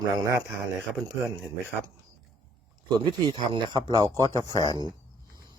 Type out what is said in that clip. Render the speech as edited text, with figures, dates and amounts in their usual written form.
ำลังน่าทานเลยครับเพื่อนๆเห็นไหมครับ ส่วนวิธีทำนะครับ เราก็จะแฝน